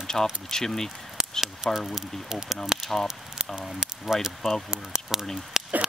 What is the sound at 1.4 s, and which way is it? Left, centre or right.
Speech, centre.